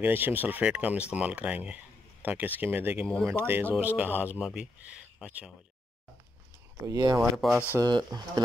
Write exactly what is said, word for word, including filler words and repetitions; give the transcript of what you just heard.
Magnesium sulphate का हम इस्तेमाल कराएंगे ताकि इसकी मैदे की मूवमेंट तेज़ और इसका हाजमा भी अच्छा हो जाए। तो ये हमारे पास।